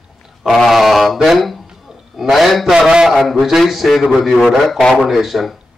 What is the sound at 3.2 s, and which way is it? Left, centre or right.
Speech, centre.